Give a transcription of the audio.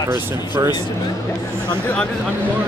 Person first. I'm just going.